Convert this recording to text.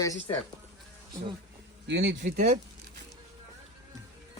Sister. So, you need fitted?